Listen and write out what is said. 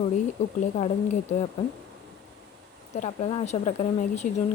थोडी उकले काढून घेतो आहे आपण. तर आपल्याला अशा प्रकारे मॅगी शिजवून.